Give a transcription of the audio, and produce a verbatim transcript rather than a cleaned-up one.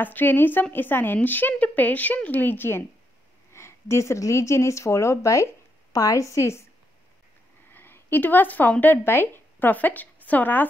Zoroastrianism is an ancient Persian religion. This religion is followed by Parsis. It was founded by Prophet Zoroaster.